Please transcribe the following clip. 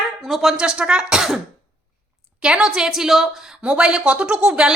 49 টাকা কেন চেয়েছিল, মোবাইলে কতটুকু।